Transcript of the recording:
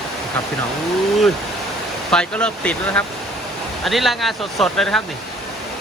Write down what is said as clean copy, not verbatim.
ครับพี่น้องอุ้ย ไฟก็เริ่มติดแล้วนะครับ อันนี้รายงานสดๆเลยนะครับนี่